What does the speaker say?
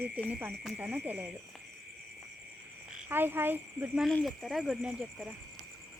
తిని పండుకుంటానో తెలియదు. Hi hi, good morning చెప్తారా, గుడ్ నైట్ చెప్తారా?